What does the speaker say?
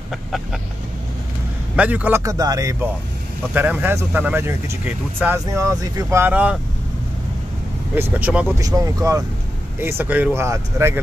Megyünk a Lakadáréba a teremhez, utána megyünk egy kicsikét utcázni az ifjú párral. Viszünk a csomagot is magunkkal, éjszakai ruhát, reggeli.